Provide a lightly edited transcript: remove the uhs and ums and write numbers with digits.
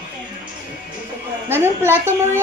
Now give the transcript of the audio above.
Dame un plato, María.